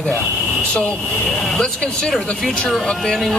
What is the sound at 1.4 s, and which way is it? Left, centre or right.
Speech, centre.